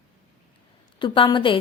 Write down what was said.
तुपामध्ये.